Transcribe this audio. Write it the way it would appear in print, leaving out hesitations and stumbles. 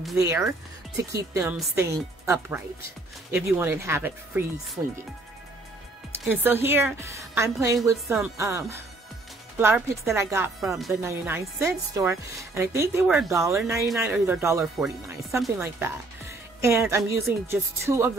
There to keep them staying upright if you want to have it free swinging. And so here I'm playing with some flower picks that I got from the 99-cent store, and I think they were $1.99 or either $1.49, something like that. And I'm using just two of